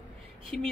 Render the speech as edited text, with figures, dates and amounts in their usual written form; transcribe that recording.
힘이.